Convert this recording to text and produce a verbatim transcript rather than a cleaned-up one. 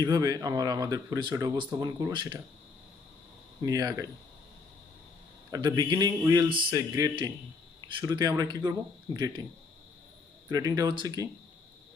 কীভাবে আমরা আমাদের পরিচয়টা উপস্থাপন করবো সেটা নিয়ে আগাই। At the beginning we'll say greeting. শুরুতে আমরা কি করব? গ্রেটিং। গ্রেটিংটা হচ্ছে কি?